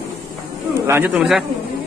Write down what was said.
Lanjut pemirsa.